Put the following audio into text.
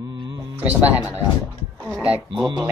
Se missä on vähemmän noja. Sekä.